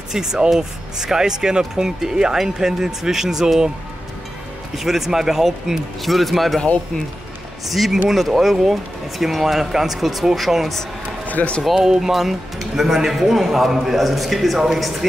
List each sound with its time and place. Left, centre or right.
0.1 s speech: centre
4.7 s speech: centre
6.0 s speech: centre
7.7 s speech: centre
11.2 s a sound: left
11.6 s speech: centre